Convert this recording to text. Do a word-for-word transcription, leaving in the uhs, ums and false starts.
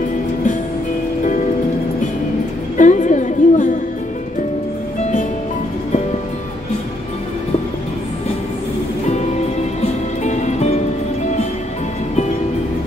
ต้าเสือที่ว่า